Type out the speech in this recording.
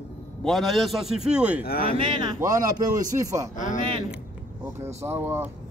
Bwana Yesu asifiwe. Amena. Bwana apewe sifa. Amen. Okay, sawa.